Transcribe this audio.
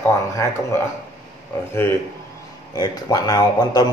Còn hai cốc nữa. Thì các bạn nào quan tâm.